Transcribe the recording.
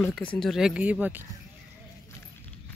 जो रह गई है बाकी।